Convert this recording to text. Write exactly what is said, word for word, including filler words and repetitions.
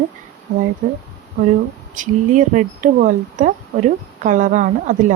അതായത് ഒരു chilli red പോലത്തെ ഒരു കളറാണ് അതിൽ.